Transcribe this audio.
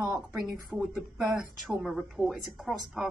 Bringing forward the birth trauma report. It's a cross-party.